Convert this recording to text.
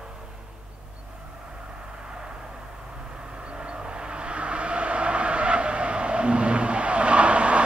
(no speech)